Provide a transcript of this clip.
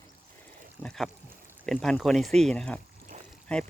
นะครับ เป็นพันธุ์โคนิซี่นะครับ ให้